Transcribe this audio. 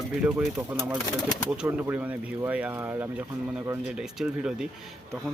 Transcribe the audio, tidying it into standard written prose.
Video করি তখন আমার ভিডিওতে প্রচণ্ড পরিমাণে ভিউ হয়, আর আমি যখন মনে করেন যে স্টিল ভিডিও দিই তখন।